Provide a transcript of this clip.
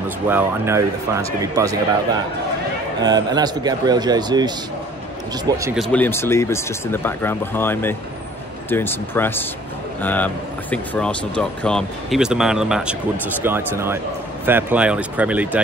As well. I know the fans are going to be buzzing about that. And as for Gabriel Jesus, I'm just watching because William Saliba's just in the background behind me doing some press. I think for Arsenal.com. He was the man of the match according to Sky tonight. Fair play on his Premier League.